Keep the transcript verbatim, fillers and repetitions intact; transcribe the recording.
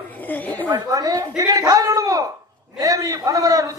దీన్ని పట్టుకొని ఇక్కడ కాలుము. నేను ఈ ఫలమున.